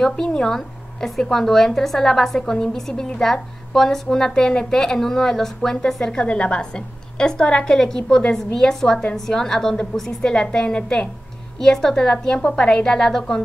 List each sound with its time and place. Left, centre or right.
0.0 s a woman's voice: centre